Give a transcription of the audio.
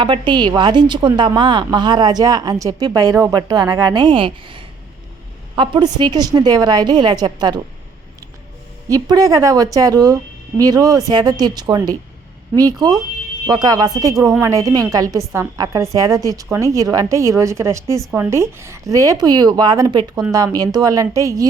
కాబట్టి వాదించుకుందామా మహారాజా అని చెప్పి భైరవ భట్టు అనగానే అప్పుడు శ్రీకృష్ణదేవరాయలు ఇలా చెప్తారు, ఇప్పుడే కదా వచ్చారు, మీరు సేద తీర్చుకోండి, మీకు ఒక వసతి గృహం అనేది మేము కల్పిస్తాం, అక్కడ సేద తీర్చుకొని అంటే ఈ రోజుకి రెస్ట్ తీసుకోండి, రేపు ఈ వాదన పెట్టుకుందాం. ఎందువల్లంటే ఈ